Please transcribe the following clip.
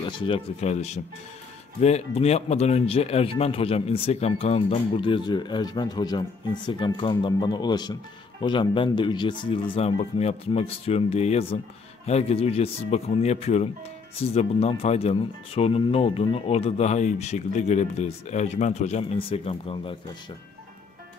Açacaktır kardeşim. Ve bunu yapmadan önce Ercüment Hocam Instagram kanalından, burada yazıyor. Ercüment Hocam Instagram kanalından bana ulaşın. Hocam ben de ücretsiz yıldızname bakımı yaptırmak istiyorum diye yazın. Herkese ücretsiz bakımını yapıyorum. Siz de bundan faydalanın. Sorunun ne olduğunu orada daha iyi bir şekilde görebiliriz. Ercüment Hocam Instagram kanalında arkadaşlar.